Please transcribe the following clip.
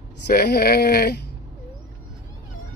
Say hey.